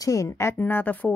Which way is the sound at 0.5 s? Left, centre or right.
Left.